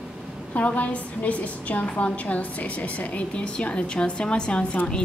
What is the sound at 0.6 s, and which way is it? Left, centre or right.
A woman's voice, left.